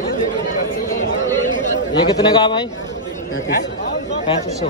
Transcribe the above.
ये कितने का भाई? 3500।